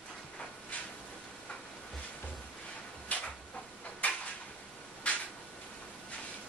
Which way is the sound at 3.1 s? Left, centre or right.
Left.